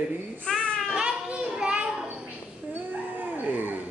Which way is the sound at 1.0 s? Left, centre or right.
Centre.